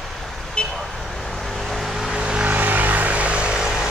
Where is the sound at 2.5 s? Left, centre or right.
Right; by 3.9 s centre.